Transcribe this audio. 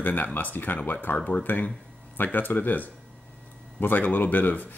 Than that musty kind of wet cardboard thing. Like that's what it is. With like a little bit of